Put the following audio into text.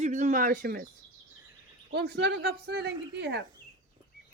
Bizim mavişimiz. Komşuların kapısına hele gidiyor hep.